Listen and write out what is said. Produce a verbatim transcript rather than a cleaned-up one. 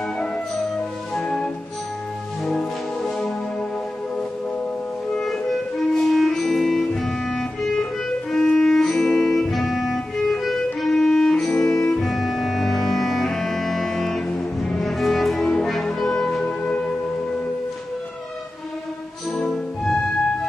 (no speech)